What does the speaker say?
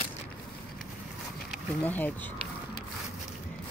In the hedge.